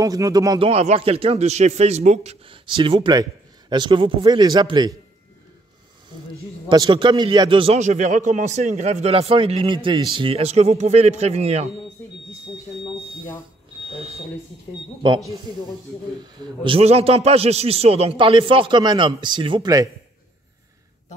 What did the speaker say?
Donc nous demandons à voir quelqu'un de chez Facebook, s'il vous plaît. Est-ce que vous pouvez les appeler? Parce que comme il y a 2 ans, je vais recommencer une grève de la faim illimitée ici. Est-ce que vous pouvez les prévenir? Dénoncer les dysfonctionnements qu'il y a sur le site Facebook. Bon. J'essaie de retirer. Je vous entends pas, je suis sourd, donc parlez fort comme un homme, s'il vous plaît.